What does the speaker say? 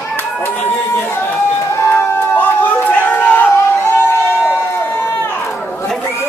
I'm here to get special.